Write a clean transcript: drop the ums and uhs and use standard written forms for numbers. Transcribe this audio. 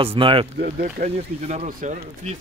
Знают. Да, конечно, единороссы. Весь.